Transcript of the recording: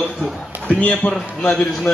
Днепр, набережная.